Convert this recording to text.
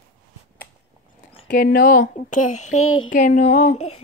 Que no. Que sí. Que no.